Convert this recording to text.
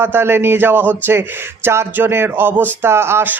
হাসপাতালে নিয়ে যাওয়া হচ্ছে। চারজনের অবস্থা।